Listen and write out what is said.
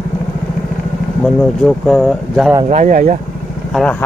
Menuju ke jalan raya ya, arah.